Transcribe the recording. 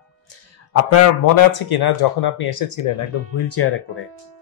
আপনার মনে আছে কিনা যখন আপনি এসেছিলেন একদম হুইল চেয়ারে করে?